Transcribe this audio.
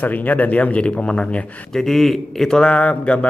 Serinya dan dia menjadi pemenangnya. Jadi itulah gambaran.